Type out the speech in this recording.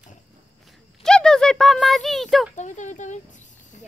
Yo no soy pamadito.